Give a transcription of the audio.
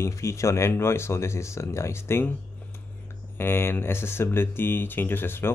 Feature on Android, so this is a nice thing. And accessibility changes as well.